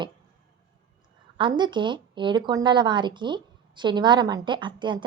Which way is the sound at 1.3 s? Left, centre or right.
Centre.